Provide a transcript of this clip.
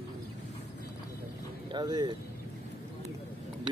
Cadê?